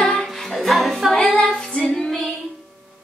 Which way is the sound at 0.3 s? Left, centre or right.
Centre.